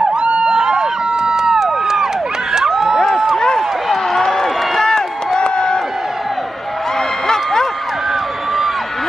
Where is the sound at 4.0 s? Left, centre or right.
Centre.